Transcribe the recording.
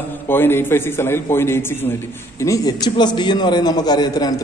0.856 അല്ലെങ്കിൽ 0.86 കിട്ടി. ഇനി H plus D എന്ന് പറയുന്നത് നമുക്കറിയാം എത്രയാണ്?